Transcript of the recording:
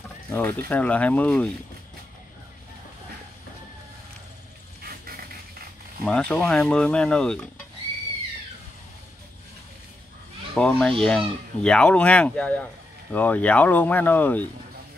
Rồi tiếp theo là 20. Mã số 20 mấy anh ơi. Phôi mai vàng dảo luôn ha. Dạ. Rồi dảo luôn mấy anh ơi.